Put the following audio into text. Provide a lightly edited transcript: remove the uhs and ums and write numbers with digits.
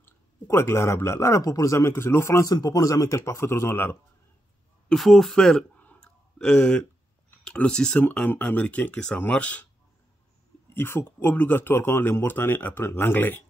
Vous croyez que l'arabe là, l'arabe ne peut pas nous amener quelque chose. Le français ne peut pas nous amener quelque parfaite raison l'arabe. Il faut faire le système américain que ça marche. Il faut obligatoire quand les Mauritaniens apprennent l'anglais.